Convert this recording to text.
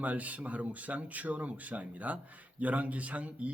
말씀 하루 묵상 최원호 목사입니다. 열왕기상.